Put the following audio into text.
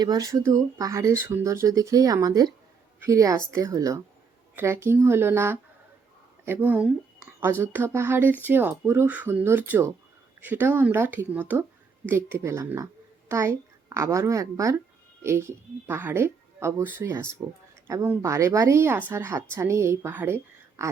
এবার শুধু পাহাড়ের সৌন্দর্য দেখেই আমাদের ফিরে আসতে হলো, ট্রেকিং হলো না এবং অযোধ্যা পাহাড়ের যে অপরূপ সৌন্দর্য সেটাও আমরা ঠিকমতো দেখতে পেলাম না। তাই আবারও একবার এই পাহাড়ে অবশ্যই আসবো এবং বারে বারেই আসার হাতছানি এই পাহাড়ে।